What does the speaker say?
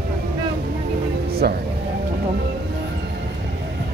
Sorry. No problem.